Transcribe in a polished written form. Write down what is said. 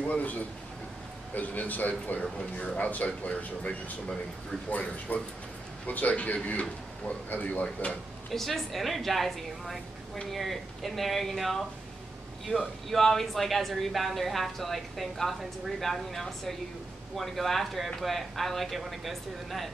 What is it as an inside player when your outside players are making so many three-pointers? What's that give you? How do you like that? It's just energizing. Like when you're in there, you always, like as a rebounder, have to like think offensive rebound, so you want to go after it, but I like it when it goes through the net.